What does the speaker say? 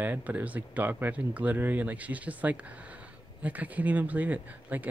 But it was like dark red and glittery, and like she's just like I can't even believe it. Like.